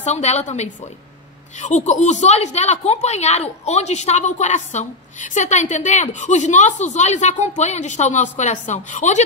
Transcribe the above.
Dela também foi. Os olhos dela acompanharam onde estava o coração. Você está entendendo? Os nossos olhos acompanham onde está o nosso coração. Onde